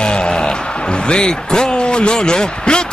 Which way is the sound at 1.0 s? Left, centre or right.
Centre.